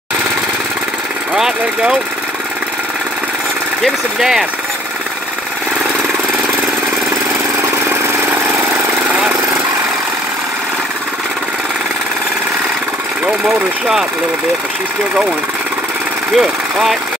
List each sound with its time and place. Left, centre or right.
1.3 s speech: centre
4.2 s speech: centre
16.3 s speech: centre